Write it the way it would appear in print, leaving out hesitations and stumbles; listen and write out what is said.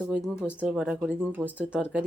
করে দিন, পোস্ত বড়া করে দিন, পোস্ত তরকারি।